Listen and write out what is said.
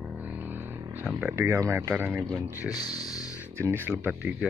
Sampai 3 meter ini buncis jenis lebat 3.